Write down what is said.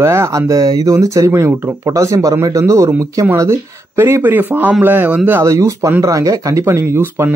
அந்த இது வந்து சரி பண்ணி விட்டுரும். பொட்டாசியம் பர்மாங்கனேட் வந்து ஒரு முக்கியமானது. பெரிய பெரிய ஃபார்ம்ல வந்து அதை யூஸ் பண்றாங்க. கண்டிப்பா நீங்க யூஸ் பண்ணுங்க.